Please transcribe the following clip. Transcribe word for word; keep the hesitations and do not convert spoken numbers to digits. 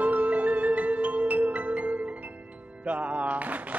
Да.